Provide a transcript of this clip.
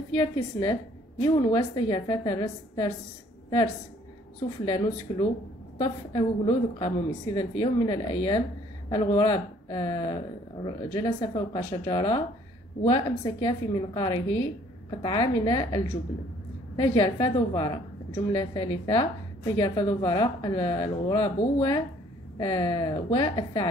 Tafyirt tis snat, yiwen wass tagerfa ters sufella n useklu, teṭṭef aguglu deg uqamum-is. إذن في يوم من الأيام الغراب جلس فوق شجرة وأمسك في منقاره قطعة من الجبن. Tagerfa d ubareɣ. الجملة الثالثة، tagerfa d ubareɣ، الغراب والثعلب.